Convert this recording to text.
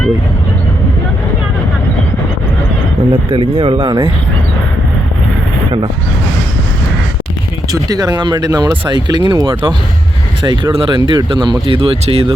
പോയി. നല്ല തെളിഞ്ഞ വെള്ളമാണേ, കണ്ടോ. ചുറ്റിക്കറങ്ങാൻ വേണ്ടി നമ്മൾ സൈക്ലിങ്ങിന് പോകാട്ടോ. സൈക്കിൾ ഇവിടുന്ന് റെൻറ്റ് കിട്ടും നമുക്ക്. ഇത് വെച്ച് ഇത്.